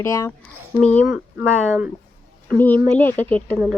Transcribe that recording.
മീൻ വലയൊക്കെ കെട്ടുന്നുണ്ട്.